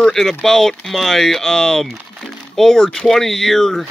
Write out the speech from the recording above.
In about my over 20-year